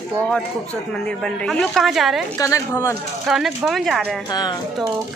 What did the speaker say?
बहुत खूबसूरत मंदिर बन रही है। हम लोग कहाँ जा रहे हैं? कनक भवन। कनक भवन जा रहे हैं। हाँ। तो।